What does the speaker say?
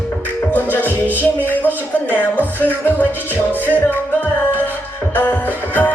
혼자 진심이고 싶은 내 모습이 왠지 촌스러운 거야. 아.